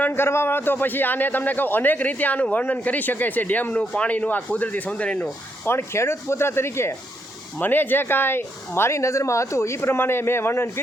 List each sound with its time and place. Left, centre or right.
0.1 s a man's voice: left; by 5.3 s centre
5.6 s speech: left